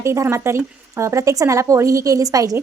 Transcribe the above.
धर्मात तरी प्रत्येक सणाला पोळी ही केलीच पाहिजे.